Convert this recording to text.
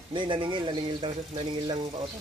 Hindi, naningil daw, naningil lang pautang.